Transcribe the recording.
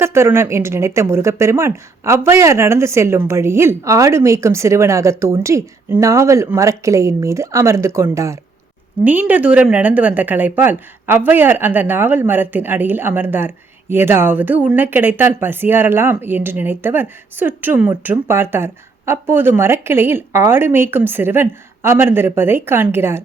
தருணம் என்று நினைத்த முருகப்பெருமான் ஔவையார் நடந்து செல்லும் வழியில் ஆடு மேய்க்கும் சிறுவனாக தோன்றி நாவல் மரக்கிளையின் மீது அமர்ந்து கொண்டார். நீண்ட தூரம் நடந்து வந்த களைப்பால் ஔவையார் அந்த நாவல் மரத்தின் அடியில் அமர்ந்தார். ஏதாவது உண்ண கிடைத்தால் பசியாறலாம் என்று நினைத்தவர் சுற்றும் முற்றும் பார்த்தார். அப்போது மரக்கிளையில் ஆடு மேய்க்கும் சிறுவன் அமர்ந்திருப்பதை காண்கிறார்.